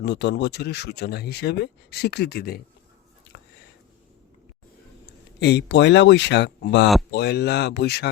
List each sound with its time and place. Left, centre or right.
0.0 s speech: left
5.4 s speech: left